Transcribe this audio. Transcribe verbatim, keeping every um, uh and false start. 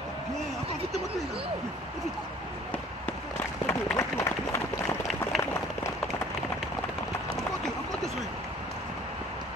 Bien, encore vite, monte. Vite. Encore deux, encore trois. Encore deux, encore deux, soin.